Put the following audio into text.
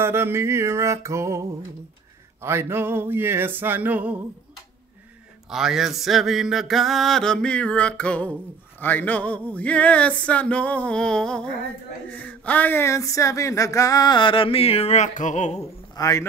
A miracle. I know, yes, I know. I am serving the God of miracle. I know, yes, I know. I am serving the God of miracle. I know.